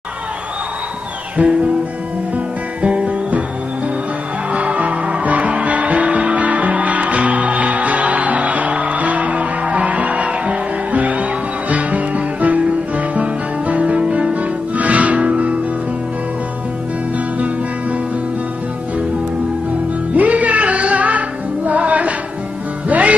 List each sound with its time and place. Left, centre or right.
1.4 s music: right
2.3 s music: right
4.5 s music: right
13.9 s music: right
14.4 s music: right
20.2 s music: right